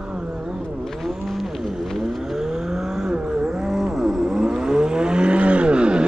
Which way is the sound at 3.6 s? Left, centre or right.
Centre.